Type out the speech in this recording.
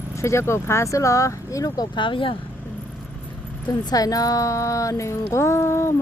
Tshuav cov kaum phav xwb los ib lub 10 phav yog. Tus ntxhais no nws nquag.